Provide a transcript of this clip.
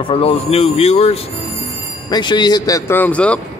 For those new viewers, make sure you hit that thumbs up.